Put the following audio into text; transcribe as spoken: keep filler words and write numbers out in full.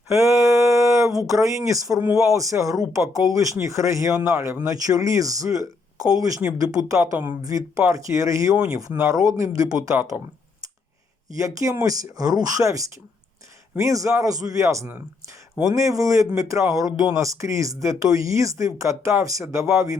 Е, в Україні сформувалася група колишніх регіоналів на чолі з колишнім депутатом від партії регіонів, народним депутатом якимось Грушевським. Він зараз ув'язнений. Вони вели Дмитра Гордона скрізь, де той їздив, катався, давав.